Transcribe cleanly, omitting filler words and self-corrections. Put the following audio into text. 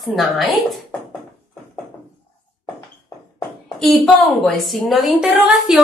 Night y pongo el signo de interrogación.